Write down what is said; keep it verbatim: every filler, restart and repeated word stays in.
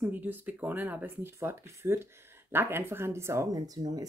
Videos begonnen, aber es nicht fortgeführt. Lag einfach an dieser Augenentzündung.